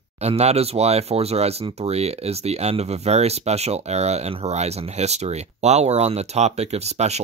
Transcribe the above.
And that is why Forza Horizon 3 is the end of a very special era in Horizon history. While we're on the topic of special